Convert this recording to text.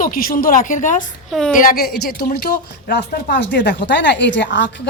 কি সুন্দর আখের গাছ। এর আগে এই যে তুমি তো রাস্তার পাশ দিয়ে দেখো, তাই না? এই যে আখ।